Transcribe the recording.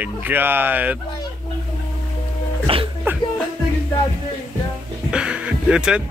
God. Yo, this nigga's not serious, yo. You're 10.